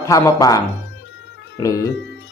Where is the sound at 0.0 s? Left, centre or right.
Centre.